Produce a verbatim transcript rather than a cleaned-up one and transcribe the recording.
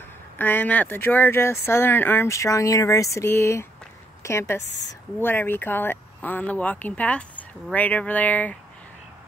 I am at the Georgia Southern Armstrong University campus, whatever you call it, on the walking path right over there.